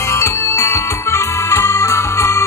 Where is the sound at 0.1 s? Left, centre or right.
Left.